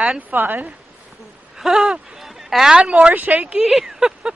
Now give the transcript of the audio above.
And fun. And more shaky.